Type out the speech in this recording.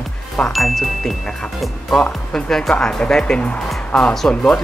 ฝ่าอันสุดติ่งนะครับผมก็เพื่อนๆก็อาจจะได้เป็น ส่วนลด